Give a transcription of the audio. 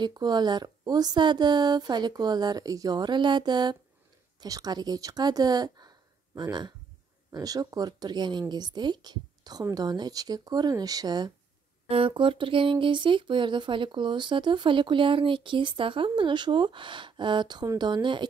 Follikulalar o'sadi, follikulalar yoriladi, tashqariga chiqadi. Mana shu ko'rib turganingizdek tuxumdonni ichki ko'rinishi. Ko'rib turganingizdek, bu yerda follikula o'sadi. Follikulyarniy kista ham mana shu tuxumdonni.